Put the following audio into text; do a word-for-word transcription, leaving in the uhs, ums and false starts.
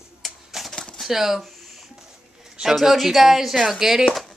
So, I Show the told you people. guys I'll get it.